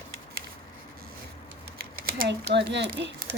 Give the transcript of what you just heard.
할 거는.